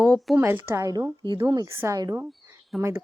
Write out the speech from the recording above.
சோப்பும் மெல்ட் ஆகிடும், இதுவும் மிக்ஸ் ஆகிடும். நம்ம இது.